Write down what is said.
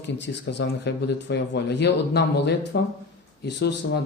В кінці сказав: нехай буде твоя воля. Є одна молитва Ісусова.